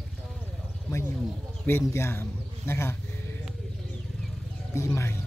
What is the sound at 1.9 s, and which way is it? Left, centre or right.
Speech, left.